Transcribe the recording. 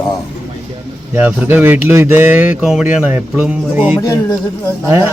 ജാഫർക്ക വീട്ടിലും ഇതേ കോമഡിയാണ് എപ്പോഴും.